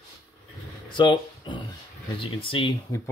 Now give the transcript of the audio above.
So, as you can see, we